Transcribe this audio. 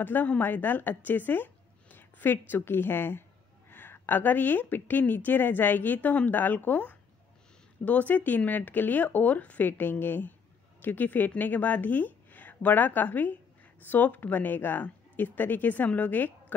मतलब हमारी दाल अच्छे से फिट चुकी है। अगर ये पिट्ठी नीचे रह जाएगी तो हम दाल को 2 से 3 मिनट के लिए और फेंटेंगे, क्योंकि फेंटने के बाद ही वड़ा काफ़ी सॉफ्ट बनेगा। इस तरीके से हम लोग एक।